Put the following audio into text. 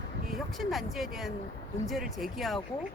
이 혁신단지에 대한 문제를 제기하고.